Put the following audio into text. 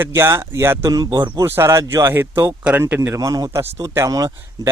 घ्या, यातून भरपूर सारा जो आहे तो करंट निर्माण होत असतो, त्यामुळं.